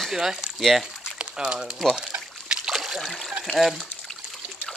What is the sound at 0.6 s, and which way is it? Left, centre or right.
Speech, centre.